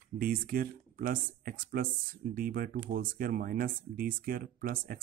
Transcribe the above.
D square plus x plus d by 2 whole square minus d square plus x.